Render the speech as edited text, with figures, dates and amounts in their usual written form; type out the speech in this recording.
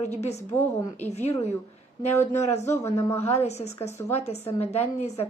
Боротьбі з Богом і вірою неодноразово намагалися скасувати семиденний закон.